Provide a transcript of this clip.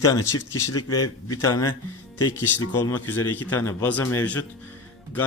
Bir tane çift kişilik ve bir tane tek kişilik olmak üzere iki tane baza mevcut.